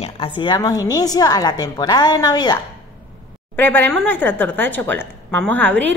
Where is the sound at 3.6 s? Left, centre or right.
Centre.